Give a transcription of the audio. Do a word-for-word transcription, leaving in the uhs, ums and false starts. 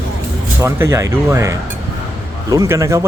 ช้อนก็ใหญ่ด้วย ลุ้นกันนะครับว่า